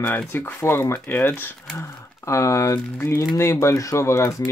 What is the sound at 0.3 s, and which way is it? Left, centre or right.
Speech, left.